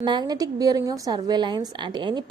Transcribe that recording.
Magnetic bearing of survey lines at any